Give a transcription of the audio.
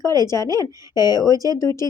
করে জানেন? ওই যে দুইটি।